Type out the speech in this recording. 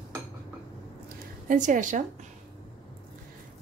അതിനുശേഷം